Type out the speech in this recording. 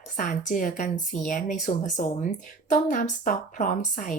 สารเจือกันเสียในส่วนผสม ต้มน้ำสต๊อกพร้อมใส่